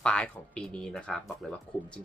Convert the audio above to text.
5 ของปีนี้นะครับ บอกเลยว่าคุ้มจ